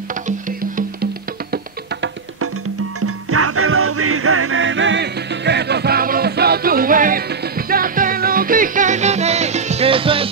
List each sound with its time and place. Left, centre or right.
3.0 s music: right